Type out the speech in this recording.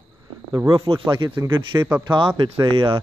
The roof looks like it's in good shape up top. It's a